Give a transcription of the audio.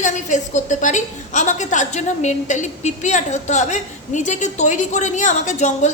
আমি ফেস করতে পারি। আমাকে তার জন্য মেন্টালি প্রিপেয়ার্ড হতে হবে, নিজেকে তৈরি করে নিয়ে আমাকে জঙ্গল।